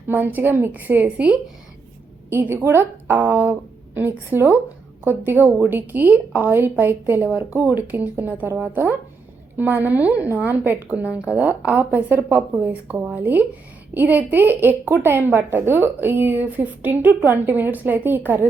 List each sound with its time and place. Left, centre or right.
0.1 s a woman's voice: right
2.3 s a woman's voice: right
7.3 s a woman's voice: centre